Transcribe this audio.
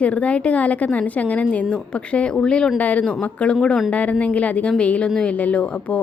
ചെറുതായിട്ട് കാലൊക്കെ നനച്ചങ്ങനെ നിന്നു. പക്ഷേ ഉള്ളിലുണ്ടായിരുന്നു മക്കളും കൂടെ ഉണ്ടായിരുന്നെങ്കിൽ അധികം വെയിലൊന്നും ഇല്ലല്ലോ, അപ്പോൾ.